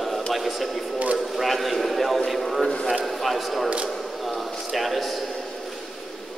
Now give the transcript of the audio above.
Like I said before, Bradley and Liddell, they've earned that five-star status.